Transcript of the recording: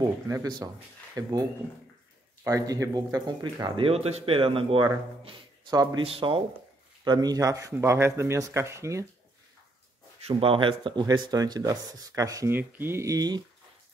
Reboco, né, pessoal? Reboco, parte de reboco tá complicado. Eu tô esperando agora só abrir sol pra mim já chumbar o resto das minhas caixinhas. Chumbar o restante dessas caixinhas aqui e